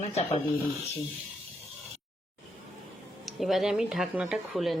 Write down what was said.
চাপা দিয়ে দিচ্ছি। এবারে আমি ঢাকনাটা খুলে।